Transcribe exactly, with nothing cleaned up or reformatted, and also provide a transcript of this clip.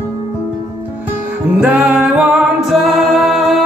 And I want